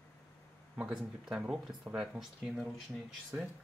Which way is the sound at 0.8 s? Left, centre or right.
Centre.